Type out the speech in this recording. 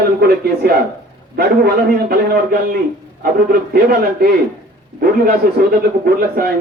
అనుకోలే కేసీఆర్. బడుగు బలహీన వర్గాల్ని అభివృద్ధిలోకి తేవాలంటే గొర్రెలు కాసే సోదరులకు గొర్రెలకు సహాయం.